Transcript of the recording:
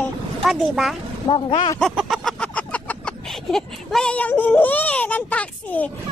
O, di ba? Bongga. Mayayaminin ang taxi.